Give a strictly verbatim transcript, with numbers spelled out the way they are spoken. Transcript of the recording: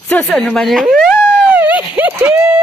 Sus, ano man yun?